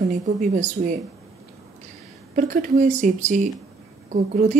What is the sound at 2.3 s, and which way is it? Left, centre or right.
Speech, right.